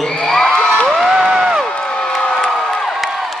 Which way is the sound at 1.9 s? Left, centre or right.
Left.